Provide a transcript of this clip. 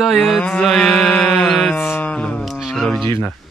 Zajec, zajec. Dobra, to się robi dziwne.